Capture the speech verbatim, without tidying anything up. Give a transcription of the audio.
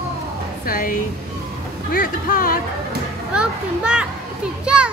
Say, we're at the park. Welcome back to Charlie.